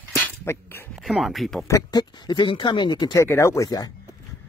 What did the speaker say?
Like, come on, people. Pick. If you can come in, you can take it out with you.